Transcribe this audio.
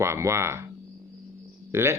ความว่า และ